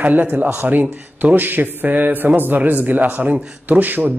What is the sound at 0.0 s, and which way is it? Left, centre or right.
A woman's voice, right.